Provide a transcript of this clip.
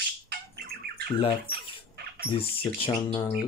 left this channel.